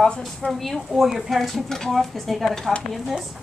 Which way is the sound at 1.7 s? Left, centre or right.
Centre.